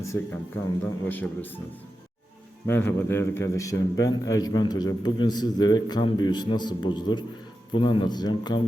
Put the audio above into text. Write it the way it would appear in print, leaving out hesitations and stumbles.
Instagram kanalından ulaşabilirsiniz. Merhaba değerli kardeşlerim, ben Ercüment Hoca. Bugün sizlere kan büyüsü nasıl bozulur bunu anlatacağım. Kan